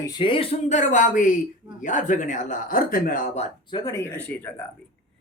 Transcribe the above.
ऐसे सुंदर व्हावे, या जगण्याला अर्थ मिळावा, जगणे असे जगावे.